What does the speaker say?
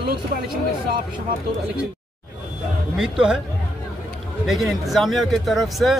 Lok Sabha election में साफ शफाफ तौर इलेक्शन। उम्मीद तो है, लेकिन इंतजामिया की तरफ से।